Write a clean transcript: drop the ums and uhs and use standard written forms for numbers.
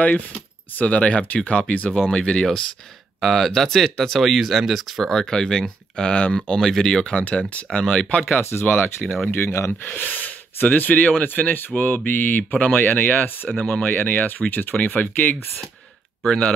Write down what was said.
Drive so that I have two copies of all my videos. That's it. That's how I use MDisks for archiving all my video content and my podcast as well, actually, now I'm doing on. So this video, when it's finished, will be put on my NAS, and then when my NAS reaches 25 gigs, burn that